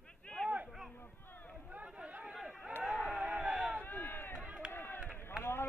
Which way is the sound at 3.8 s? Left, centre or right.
Left.